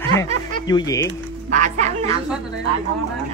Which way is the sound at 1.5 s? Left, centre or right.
Right.